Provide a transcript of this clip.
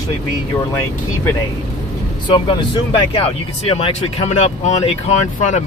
Be your lane keeping aid. So I'm going to zoom back out. You can see I'm actually coming up on a car in front of